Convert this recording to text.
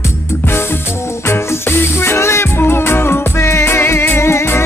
Secretly moving.